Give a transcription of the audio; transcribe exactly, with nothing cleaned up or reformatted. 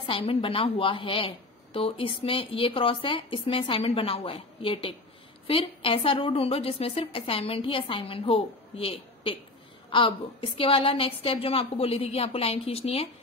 Assignment बना हुआ है, तो इसमें ये क्रॉस है, इसमें असाइनमेंट बना हुआ है, ये टिक। फिर ऐसा रो ढूंढो जिसमें सिर्फ असाइनमेंट ही असाइनमेंट हो, ये टिक। अब इसके वाला नेक्स्ट स्टेप जो मैं आपको बोली थी कि आपको लाइन खींचनी है।